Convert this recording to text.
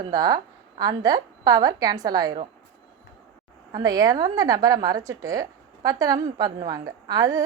இருந்தால் அந்த power cancel ஆயிரும். அந்த இறந்த நபரை மறைச்சிட்டு பத்திரம் பண்ணுவாங்க. அது.